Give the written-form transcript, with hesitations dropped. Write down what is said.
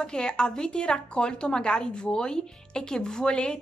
Che avete raccolto magari voi e che volete.